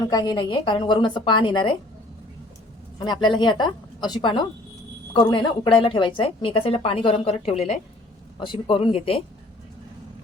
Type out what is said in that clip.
काय हे नाही आहे, कारण वरून असं पान येणार आहे आणि आपल्याला हे आता अशी पानं करून आहे ना उकडायला ठेवायचं आहे. मी एका साईडला पाणी गरम करत ठेवलेलं आहे, अशी मी करून घेते.